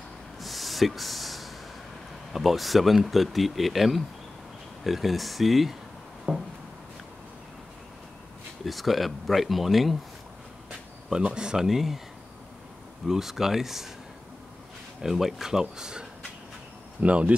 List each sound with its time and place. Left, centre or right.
0.4 s a sound: centre
2.3 s speech: centre
8.6 s speech: centre
11.1 s speech: centre
13.0 s speech: centre
15.0 s speech: centre
17.0 s speech: right